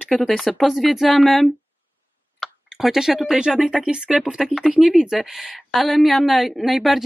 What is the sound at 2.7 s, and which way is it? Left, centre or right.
Speech, centre.